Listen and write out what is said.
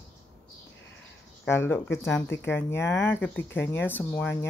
Kalau kecantikannya ketiganya semuanya.